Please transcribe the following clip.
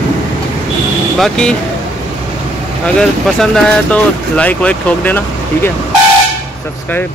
बाकी अगर पसंद आया तो लाइक वाइक ठोक देना, ठीक है, सब्सक्राइब।